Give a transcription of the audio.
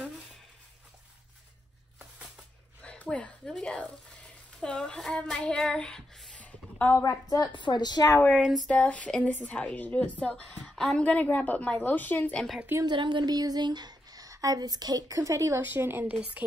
Well, here we go. So I have my hair all wrapped up for the shower and stuff, and this is how I usually do it. So I'm gonna grab up my lotions and perfumes that I'm gonna be using. I have this cake confetti lotion and this cake.